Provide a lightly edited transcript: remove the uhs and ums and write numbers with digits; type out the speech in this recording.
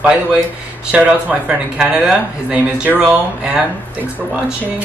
By the way, shout out to my friend in Canada. His name is Jerome, and thanks for watching.